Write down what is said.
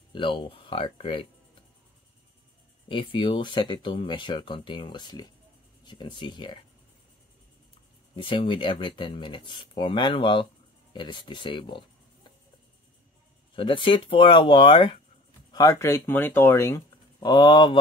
low heart rate if you set it to measure continuously, as you can see here. The same with every 10 minutes. For manual, it is disabled. So that's it for our heart rate monitoring of